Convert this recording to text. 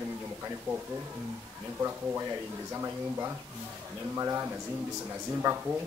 Nnyo mu kkanika okwo, nenkolako wiring ez'amayumba, nemmala nazimbako.